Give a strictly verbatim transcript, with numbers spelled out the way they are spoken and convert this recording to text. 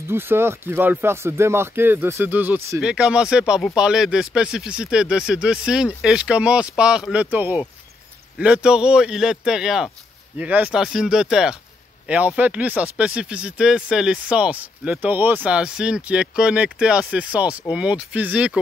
Douceur qui va le faire se démarquer de ces deux autres signes. Je vais commencer par vous parler des spécificités de ces deux signes et je commence par le taureau. Le taureau, il est terrien, il reste un signe de terre. Et en fait, lui, sa spécificité, c'est les sens. Le taureau, c'est un signe qui est connecté à ses sens, au monde physique,